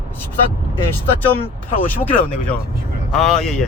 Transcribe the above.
14, 예, 14.85, 15km 나왔네, 그죠? 아, 예.